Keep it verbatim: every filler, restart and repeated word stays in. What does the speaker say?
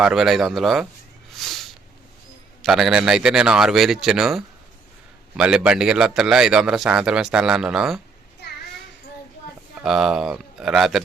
ఆరు వేల ఐదు వందలు. తనకి నిన్నైతే నేను ఆరు వేలు ఇచ్చాను. మళ్ళీ బండికి వెళ్ళి వస్తలే, ఐదు వందలు సాయంత్రం ఇస్తాను అన్నాను. ఆ, రాత్రి.